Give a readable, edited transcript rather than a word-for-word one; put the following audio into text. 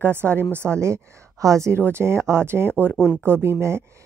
कर सारे मसाले हाजिर हो जाएं, आ जाएं और उनको भी मैं।